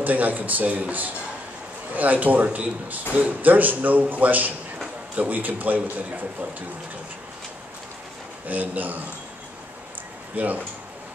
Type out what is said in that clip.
Thing I can say is, and I told our team this, there's no question that we can play with any football team in the country. And, you know,